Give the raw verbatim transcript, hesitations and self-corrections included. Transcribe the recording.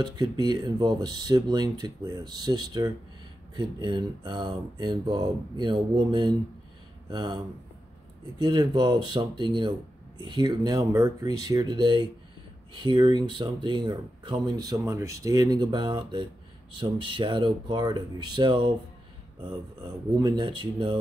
It could be involve a sibling, particularly a sister. Could in, um, involve, you know, a woman. Um, it could involve something, you know, here now Mercury's here today, hearing something or coming to some understanding about that, some shadow part of yourself, of a woman that you know.